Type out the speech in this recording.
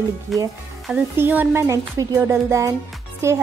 लीजिए। I will see you on my next video. Till then, stay.